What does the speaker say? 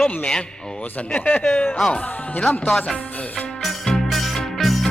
มแหม โอ้สันบอกเอ้าให้ล่ำต่อสัน เออ